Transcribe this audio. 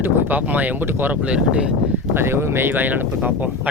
போய் பார்ப்போமா எம்புட்டு கோரப்புல் இருக்குது, அது எவ்வளோ மெய் வாங்கலான்னு போய் பார்ப்போம்.